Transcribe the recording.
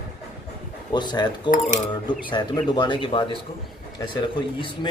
और शहद में डुबाने के बाद इसको ऐसे रखो। इसमें।